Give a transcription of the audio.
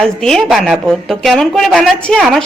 দিয়ে বানাবো। তো কেমন করে বানাচ্ছি আমার